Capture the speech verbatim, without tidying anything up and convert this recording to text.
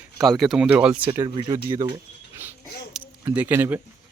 কালকে তোমাদের অল সেটের ভিডিও দিয়ে দেবো, দেখে নেবে।